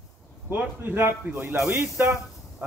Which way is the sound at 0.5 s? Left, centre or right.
Right.